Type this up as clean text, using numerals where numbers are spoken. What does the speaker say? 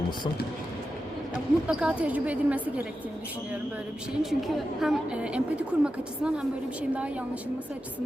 Olmuşsun. Ya mutlaka tecrübe edilmesi gerektiğini düşünüyorum böyle bir şeyin. Çünkü hem empati kurmak açısından hem böyle bir şeyin daha iyi anlaşılması açısından.